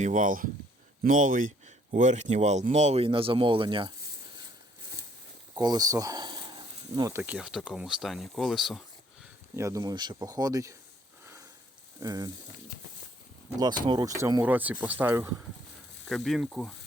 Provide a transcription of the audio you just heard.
Вал новий, верхній вал новий на замовлення. Колесо, ну, таке в такому стані колесо. Я думаю, ще походить. Власноруч в цьому році поставив кабінку.